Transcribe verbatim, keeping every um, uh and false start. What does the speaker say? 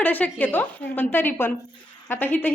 शक्यतो, पण तरी पण आता हिथं.